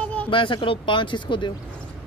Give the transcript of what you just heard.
मैं ऐसा करो, 5 इसको दो।